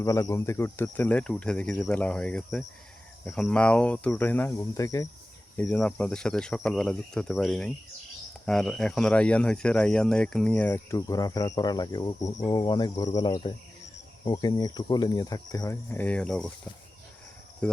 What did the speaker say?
সকালবেলা ঘুম থেকে উঠতে উঠতে লেট, উঠে দেখি যে বেলা হয়ে গেছে। এখন মাও তো উঠে না ঘুম থেকে, এই জন্য আপনাদের সাথে সকালবেলা যুক্ত হতে পারি নাই। আর এখন রাইয়ান হয়েছে, রাইয়ান এক নিয়ে একটু ঘোরাফেরা করা লাগে। ও অনেক ভোরবেলা ওঠে, ওকে নিয়ে একটু কোলে নিয়ে থাকতে হয়। এই হলো অবস্থা। তো।